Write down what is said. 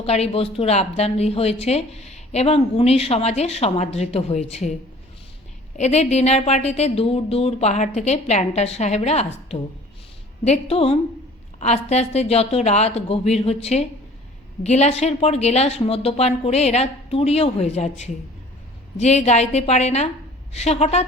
কারী বস্তুর আমদানি হয়েছে এবং গুণী সমাজে সমাদৃত হয়েছে। এদের ডিনার পার্টিতে দূর দূর পাহাড় থেকে প্ল্যান্টার সাহেবরা আসতো। দেখতুম আস্তে আস্তে যত রাত গভীর হচ্ছে, গেলাসের পর গেলাস মদ্যপান করে এরা তুড়িও হয়ে যাচ্ছে। যে গাইতে পারে না সে হঠাৎ।